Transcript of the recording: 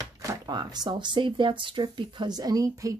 cut off. So I'll save that strip because any paper